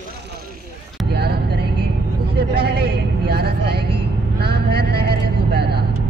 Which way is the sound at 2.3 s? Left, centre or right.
Right.